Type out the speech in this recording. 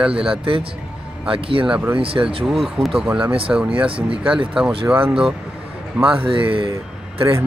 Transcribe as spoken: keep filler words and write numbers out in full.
De la T E C H, aquí en la provincia del Chubut, junto con la Mesa de Unidad Sindical, estamos llevando más de tres